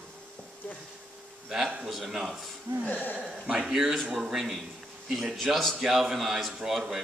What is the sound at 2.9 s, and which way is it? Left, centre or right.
Speech, left.